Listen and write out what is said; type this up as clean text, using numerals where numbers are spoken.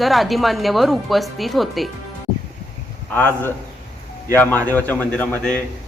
आदी मान्यवर उपस्थित होते. आज या महादेवाच्या मंदिरामध्ये.